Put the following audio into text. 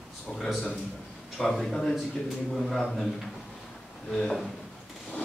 Z okresem czwartej kadencji, kiedy nie byłem radnym.